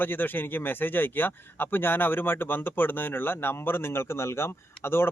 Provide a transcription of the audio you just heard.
ചെയ്ത ശേഷം എനിക്ക് മെസ്സേജ് അയക്കുക. അപ്പോൾ ഞാൻ അവരുമായിട്ട് ബന്ധപ്പെടുന്നതിനുള്ള നമ്പർ നിങ്ങൾക്ക് നൽകാം. അതോടൊപ്പം.